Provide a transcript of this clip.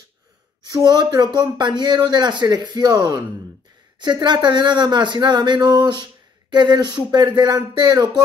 Su otro compañero de la selección. Se trata de nada más y nada menos que del superdelantero.